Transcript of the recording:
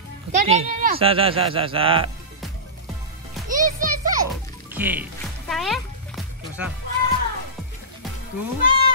Okey. Dah. Sat. Okey. Pasang ya. Pasang. Tu.